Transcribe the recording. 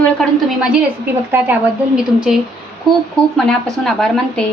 वेळ काढून तुम्ही माझी रेसिपी बघता त्याबद्दल मी तुमचे खूप खूप मनापासून आभार मानते.